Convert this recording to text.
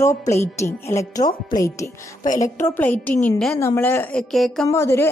Plating. അപ്പോൾ ഇലക്ട്രോപ്ലേറ്റിങ്ങിന്റെ നമ്മൾ കേൾക്കുമ്പോൾ അതൊരു